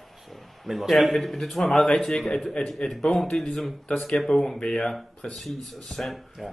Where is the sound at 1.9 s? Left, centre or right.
Centre.